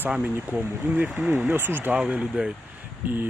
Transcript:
Самі нікому, і не, ну, не осуждали людей. І